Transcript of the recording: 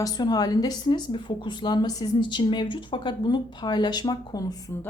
Halindesiniz. Bir fokuslanma sizin için mevcut fakat bunu paylaşmak konusunda.